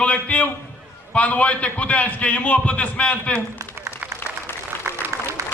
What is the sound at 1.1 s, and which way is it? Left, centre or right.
A man's voice, left.